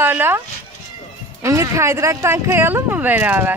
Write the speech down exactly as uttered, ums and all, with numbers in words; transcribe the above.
Emir, kaydıraktan kayalım mı beraber?